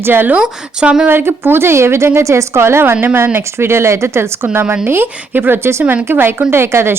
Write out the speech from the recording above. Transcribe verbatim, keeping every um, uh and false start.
స్వామివారికి పూజ ఏ విధంగా చేసుకోవాలో అవన్నీ మనం నెక్స్ట్ వీడియోలో అయితే తెలుసుకుందామండి. ఇప్పుడు వచ్చేసి మనకి వైకుంఠ ఏకాదశి.